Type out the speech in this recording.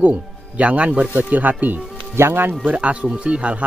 Jangan berkecil hati, jangan berasumsi hal-hal.